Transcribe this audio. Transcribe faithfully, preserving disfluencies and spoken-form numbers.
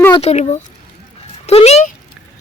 তুলবো, তুলি।